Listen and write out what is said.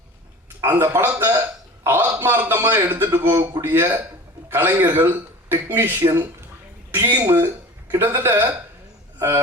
அந்த படத்தை ஆத்மார்த்தமாக எடுத்துட்டு போகக்கூடிய கலைஞர்கள், டெக்னீஷியன், டீமு கிட்டத்தட்ட.